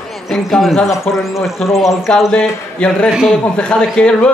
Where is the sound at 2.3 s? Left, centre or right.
Centre.